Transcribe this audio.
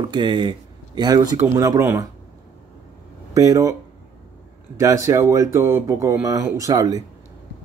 Porque es algo así como una broma, pero ya se ha vuelto un poco más usable.